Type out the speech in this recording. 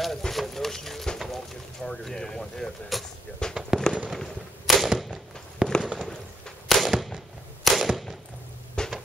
That is either no shoot or you don't get the target or you get one hit. Yeah.